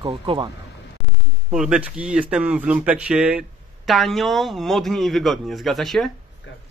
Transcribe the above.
Korkowana. Mordeczki, jestem w lumpeksie tanio, modnie i wygodnie, zgadza się?